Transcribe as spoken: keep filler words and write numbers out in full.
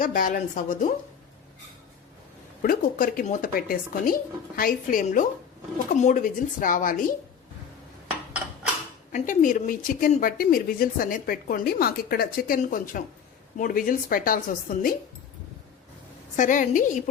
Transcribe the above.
Balance అవ్వదు. ఇప్పుడు కుక్కర్కి మూత పెట్టేసుకొని హై ఫ్లేమ్లో ఒక మూడు విజిల్స్ రావాలి. అంటే మీరు మీ చికెన్ బట్టి మీరు విజిల్స్ అనేది పెట్టుకోండి. మాకు ఇక్కడ చికెన్ కొంచెం మూడు విజిల్స్ పెట్టాల్సి వస్తుంది. సరే అండి, ఇప్పుడు.